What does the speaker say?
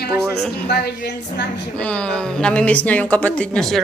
Nie ma się z kim bawić, więc z nami się będzie bawił. Namimiss niya yung kapatid niya si.